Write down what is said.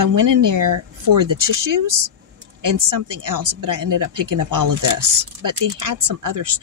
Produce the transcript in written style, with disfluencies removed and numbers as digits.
I went in there for the tissues and something else, but I ended up picking up all of this. But they had some other